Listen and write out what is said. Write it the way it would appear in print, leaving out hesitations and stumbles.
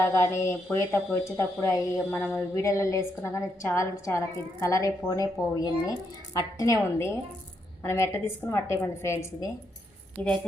కానీ పోయేటప్పుడు వచ్చేటప్పుడు అవి మనం వీడియోలలో వేసుకున్నా కానీ చాలా అంటే చాలా ఇది కలరే పోనే పోవు, ఇవన్నీ అట్టనే ఉంది. మనం ఎట్ట తీసుకున్నాం అట్టే ఉంది ఫ్రెండ్స్. ఇదైతే.